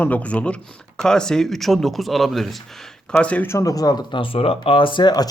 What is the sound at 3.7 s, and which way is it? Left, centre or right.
Speech, left.